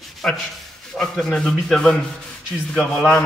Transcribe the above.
Pač, dokler ne dobite ven čistega volana.